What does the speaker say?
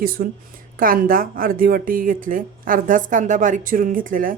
किसून, कांदा अर्धी वाटी घेतले, अर्धाच कांदा बारीक चिरून घेतलेला आहे.